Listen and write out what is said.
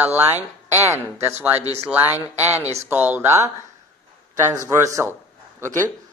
Line N. That's why this line N is called the transversal. Okay.